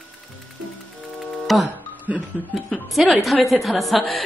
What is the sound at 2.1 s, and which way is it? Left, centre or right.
Speech, centre.